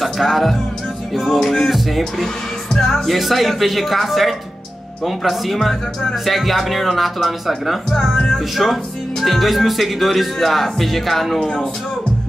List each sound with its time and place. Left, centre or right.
0.0 s speech: centre
11.3 s speech: centre